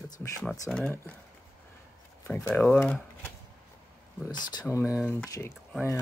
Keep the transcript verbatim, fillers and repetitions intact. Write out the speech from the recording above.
Got some schmutz on it. Frank Viola, Lewis Tillman, Jake Lamb.